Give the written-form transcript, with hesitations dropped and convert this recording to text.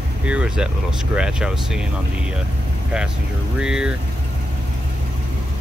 Here was that little scratch I was seeing on the passenger rear.